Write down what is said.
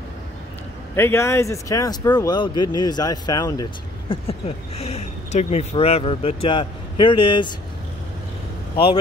Hey guys, it's Casper. Well, good news, I found it. Took me forever, but here it is. All